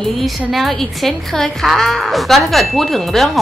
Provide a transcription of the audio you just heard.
Channel อีกเช่นเคยค่ะ ก็ถ้าเกิดพูดถึงเรื่องของ